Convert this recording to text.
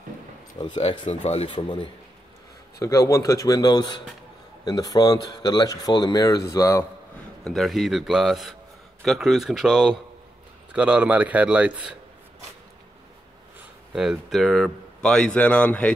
That is excellent value for money. So we've got one-touch windows in the front, got electric folding mirrors as well, and they're heated glass. It's got cruise control, it's got automatic headlights. They're bi-xenon